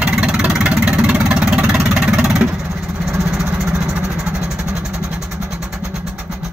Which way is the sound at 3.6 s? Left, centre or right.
Right.